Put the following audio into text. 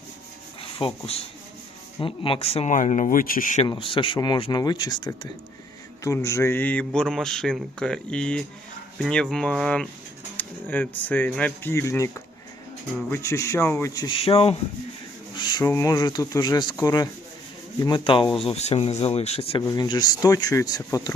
Фокус. Ну, максимально вичищено все, що можна вичистити. Тут же і бормашинка, і пневмо цей напільник. Вичищав, вичищав, що може тут уже скоро і металу зовсім не залишиться, бо він же ж сточується потроху.